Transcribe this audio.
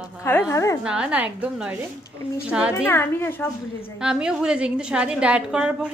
খাবে খাবে? না না, একদম নয় রে। সারাদিন আমি না সব ভুলে যাই। আমিও ভুলে যাই, কিন্তু সারাদিন ডায়েট করার পর।